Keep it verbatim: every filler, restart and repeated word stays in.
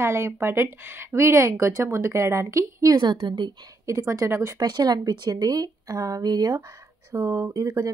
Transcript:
చాలా important. Video ఇంకొంచెం ముందుకు వెళ్ళడానికి యూజ్ అవుతుంది. ఇది కొంచెం నాకు స్పెషల్ అనిపించింది వీడియో. సో ఇది కొంచెం.